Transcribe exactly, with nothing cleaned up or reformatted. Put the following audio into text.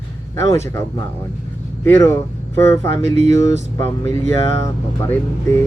Naa man siya kaugmaon. Pero for family use, pamilya, paparente.